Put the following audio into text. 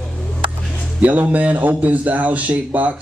Yellow man opens the house-shaped box.